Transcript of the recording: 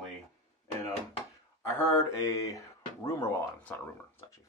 And I heard a rumor, well, it's not a rumor, it's actually